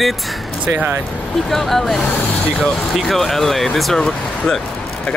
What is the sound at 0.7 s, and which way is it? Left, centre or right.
Speech, right.